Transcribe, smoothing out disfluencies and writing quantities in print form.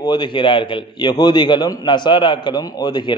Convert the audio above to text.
ஓதுகிறார்கள், யகூதிகளும் நசாராக்களும் ஓதுகிறார்கள்.